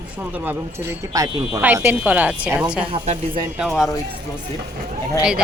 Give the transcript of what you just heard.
সুন্দরভাবে হচ্ছে যে কি পাইপিং করা আছে। পাইপিং করা আছে। এবং হাতার ডিজাইনটাও আরো এক্সক্লুসিভ। এখানে।